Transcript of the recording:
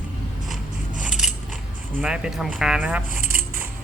ผมได้ไปทำการนะครับ